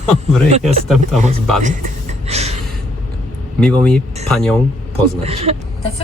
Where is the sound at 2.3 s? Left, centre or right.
Centre.